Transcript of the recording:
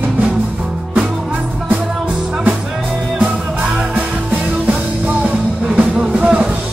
People pass by, but don't stop and say, well, about that little country boy.